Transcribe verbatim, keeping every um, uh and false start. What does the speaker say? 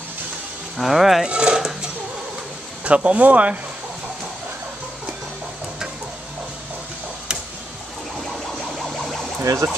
All right, couple more. There's a few.